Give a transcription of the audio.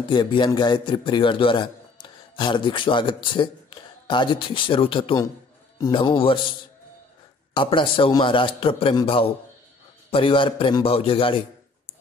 અભિયાન ગાયત્રી પરિવાર દ્વારા હાર્દિક સ્વાગત છે. આજથી શરૂ થતું નવું વર્ષ આપણા સૌમાં રાષ્ટ્ર પ્રેમ ભાવ, પરિવાર પ્રેમ ભાવ જગાડે.